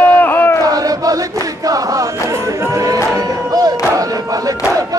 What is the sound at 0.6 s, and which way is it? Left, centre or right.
Battle cry, right.